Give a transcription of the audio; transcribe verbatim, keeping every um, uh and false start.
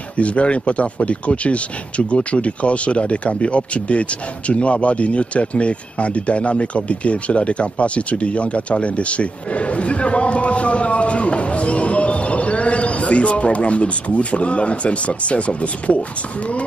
It's very important for the coaches to go through the course so that they can be up to date to know about the new technique and the dynamic of the game so that they can pass it to the younger talent they see. This program looks good for the long-term success of the sport.